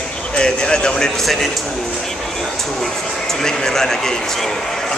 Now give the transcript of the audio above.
The IAAF decided to make me run again. So I'm